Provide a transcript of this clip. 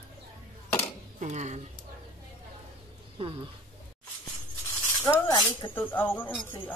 Ayan. អានេះកន្ទូតអូងស៊ី។